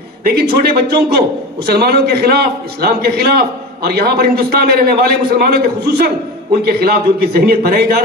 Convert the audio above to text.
लेकिन छोटे बच्चों को मुसलमानों के खिलाफ, इस्लाम के खिलाफ और यहाँ पर हिंदुस्तान में रहने वाले मुसलमानों के खुसूसन उनके खिलाफ जो उनकी ज़हनियत बनाई जा।